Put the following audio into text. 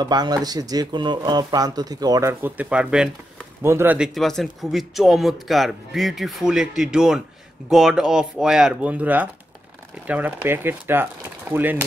বাংলাদেশের যে কোনো প্রান্ত থেকে অর্ডার করতে পারবেন। বন্ধুরা দেখতে পাচ্ছেন খুবই চমৎকার বিউটিফুল একটি drone, god of war. বন্ধুরা এটা আমরা প্যাকেটটা খুলে।